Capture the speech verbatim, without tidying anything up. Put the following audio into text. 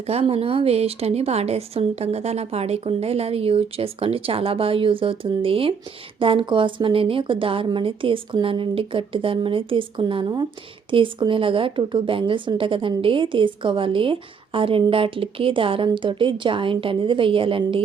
మనం వేస్ట్ అని పాడేస్తుంటాం కదా, అలా పాడేయకుండా ఇలా యూజ్ చేసుకొని చాలా బాగా యూజ్ అవుతుంది. దానికోసమని ఒక దారం అనేది తీసుకున్నానండి, గట్టి దారం అనేది తీసుకున్నాను. తీసుకునేలాగా two two bangles ఉంటాయి కదండి, తీసుకోవాలి. ఆ రెండాటికి దారంతో జాయింట్ అనేది వెయ్యాలండి.